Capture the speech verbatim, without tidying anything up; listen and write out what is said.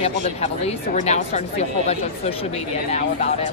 Sampled them heavily, so we're now starting to see a whole bunch on social media now about it.